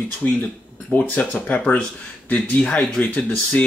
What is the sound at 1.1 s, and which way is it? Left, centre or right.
Speech, left.